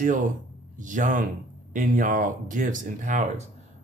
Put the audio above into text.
Still young in y'all gifts and powers.